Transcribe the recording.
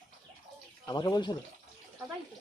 আমাকে বলছো তো? সবাইকে।